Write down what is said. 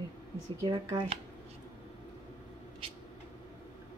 Ni siquiera cae.